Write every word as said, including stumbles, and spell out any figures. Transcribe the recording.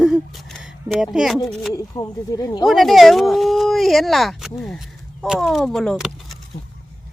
แดดแห้ง ผมจะซื้อได้นี่ อุ้ยน่ะเด้อุ้ยเห็นล่ะ โอ้บ่เลิก